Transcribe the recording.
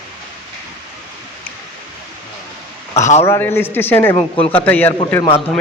Howrah rail station এবং কলকাতা এয়ারপোর্টের মাধ্যমে।